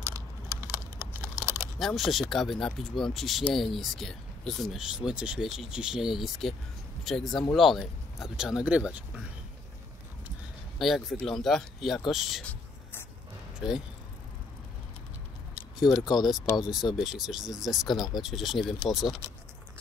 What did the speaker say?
Ja muszę się kawy napić, bo mam ciśnienie niskie. Rozumiesz, słońce świeci, ciśnienie niskie, człowiek zamulony, a tu trzeba nagrywać. No jak wygląda jakość? Czyli QR kod spauzuj sobie, jeśli chcesz zeskanować, chociaż nie wiem po co.